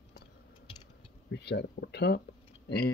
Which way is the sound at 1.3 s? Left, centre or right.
Left.